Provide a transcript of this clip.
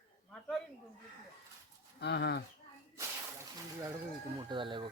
हां हां, झाड बघ किती मोठं झालंय बघ.